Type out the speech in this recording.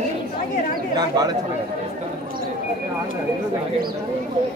ವಿಜ್ಞಾನ ಭಾಳ ಚೆನ್ನಾಗಿದೆ.